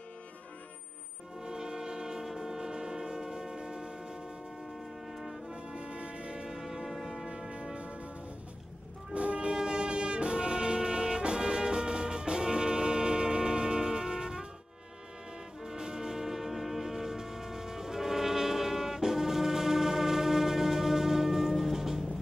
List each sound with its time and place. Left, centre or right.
1.4 s a sound: centre
2.2 s train: centre
5.1 s music: centre
5.5 s music: right
6.5 s a sound: centre
7.7 s music: right
9.1 s music: right
15.6 s music: centre